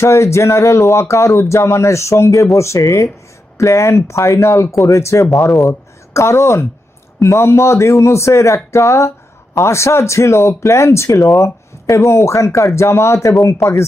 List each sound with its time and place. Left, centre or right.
0.0 s speech: left
13.6 s speech: centre